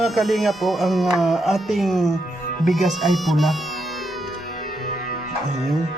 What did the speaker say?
Mga kalinga po, ang ating bigas ay pula. Ayun.